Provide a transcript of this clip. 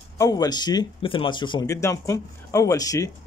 أول شيء مثل ما تشوفون قدامكم، أول شيء.